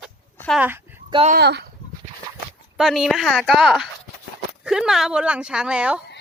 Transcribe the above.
ค่ะ ก็ ตอนนี้นะคะก็ ขึ้นมาบนหลังช้างแล้ว